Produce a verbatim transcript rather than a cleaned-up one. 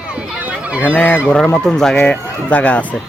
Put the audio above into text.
এখানে ঘোরার মতন জায়গা জায়গা আছে।